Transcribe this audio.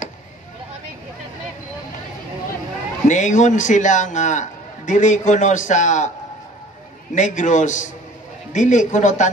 Niingon sila nga diri kuno sa Negros dili kuno.